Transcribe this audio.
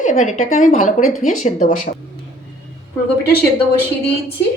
এবার এটাকে আমি ভালো করে ধুয়ে সেদ্ধ বসাবো। ফুলকপিটা সেদ্ধ বসিয়ে দিয়েছি।